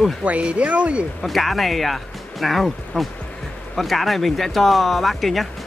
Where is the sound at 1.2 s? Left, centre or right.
Centre.